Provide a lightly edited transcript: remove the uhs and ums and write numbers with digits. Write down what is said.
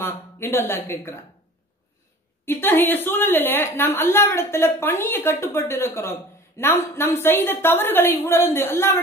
என்று அல்லாஹ் கேட்கிறார். இத்தகைய சூழலிலே நாம் அல்லாஹ்விடத்துல பணிய கட்டுப்பட்டு இருக்கிறோம். நாம் செய்த தவறுகளை உணர்ந்து அல்லாஹ்விடத்தில்.